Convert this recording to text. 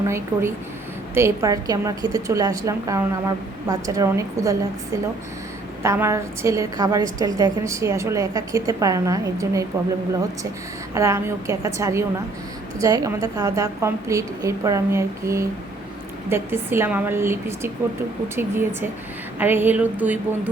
করি। তো এরপর আর কি আমরা খেতে চলে আসলাম, কারণ আমার বাচ্চাটার অনেক ক্ষুধা লাগছিল। তা আমার ছেলের খাবার স্টাইল দেখেন, সে আসলে একা খেতে পারে না, এর জন্য এই প্রবলেমগুলো হচ্ছে। আর আমি ওকে একা ছাড়িও না। তো যাই হোক, আমাদের খাওয়া দাওয়া কমপ্লিট। এরপর আমি আর কি দেখতেছিলাম আমার লিপস্টিক উঠে গিয়েছে। আর এই হলো দুই বন্ধু।